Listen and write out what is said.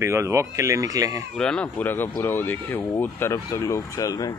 Because walk के लिए निकले हैं। पूरा ना पूरा का पूरा वो देखिए वो तरफ तक लोग चल रहे हैं।